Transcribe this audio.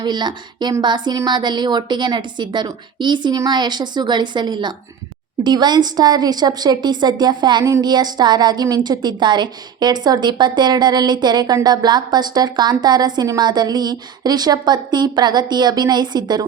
ಎಂಬ ಸಿನಿಮಾದಲ್ಲಿ ಒಟ್ಟಿಗೆ ನಟಿಸಿದ್ದರು. ಈ ಸಿನಿಮಾ ಯಶಸ್ಸು ಗಳಿಸಲಿಲ್ಲ. ಡಿವೈನ್ ಸ್ಟಾರ್ ರಿಷಬ್ ಶೆಟ್ಟಿ ಸದ್ಯ PAN India star ಆಗಿ ಮಿಂಚುತ್ತಿದ್ದಾರೆ. 2022ರಲ್ಲಿ ತೆರೆಕಂಡ ಬ್ಲಾಕ್ ಬಸ್ಟರ್ ಕಾಂತಾರ ಸಿನಿಮಾದಲ್ಲಿ ರಿಷಬ್ ಪತ್ನಿ ಪ್ರಗತಿ ಅಭಿನಯಿಸಿದ್ದರು.